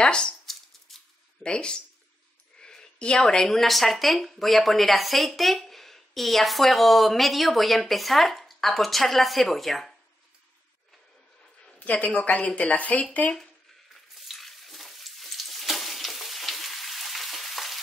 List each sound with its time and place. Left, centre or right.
0.0 s speech: left
0.5 s a sound: centre
1.4 s speech: left; by 9.9 s centre
11.8 s speech: left
14.1 s frying: centre